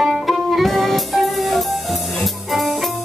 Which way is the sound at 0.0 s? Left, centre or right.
Centre.